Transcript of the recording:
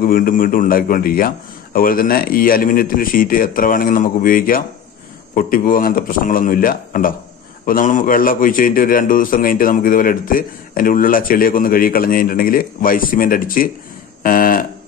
വീണ്ടും വീണ്ടും ഉണ്ടാക്കിക്കൊണ്ടിരിക്കാം. അതുപോലെ തന്നെ ഈ അലുമിനിയത്തിന്റെ ഷീറ്റ് എത്ര വേണമെങ്കിലും നമുക്ക് ഉപയോഗിക്കാം, പൊട്ടിപ്പോകുക അങ്ങനത്തെ പ്രശ്നങ്ങളൊന്നുമില്ല. കണ്ടോ? അപ്പോൾ നമ്മൾ വെള്ളമൊക്കെ ഒഴിച്ച് കഴിഞ്ഞിട്ട് ഒരു 2 ദിവസം കഴിഞ്ഞിട്ട് നമുക്ക് ഇതുപോലെ എടുത്ത് അതിന്റെ ഉള്ളിലുള്ള ചെളിയൊക്കെ ഒന്ന് കഴുകി കളഞ്ഞ് കഴിഞ്ഞിട്ടുണ്ടെങ്കിൽ വൈറ്റ് സിമെൻറ്റ് അടിച്ച്.